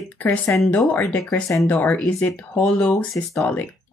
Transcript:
Crescendo or decrescendo, or is it holosystolic?